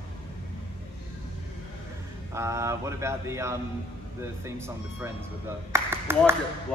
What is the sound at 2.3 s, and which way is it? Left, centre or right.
Speech, centre.